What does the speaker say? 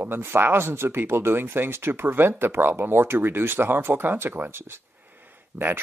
And thousands of people doing things to prevent the problem or to reduce the harmful consequences.